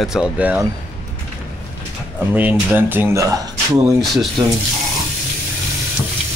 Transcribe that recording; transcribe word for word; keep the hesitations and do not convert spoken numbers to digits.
It's all down. I'm reinventing the cooling system.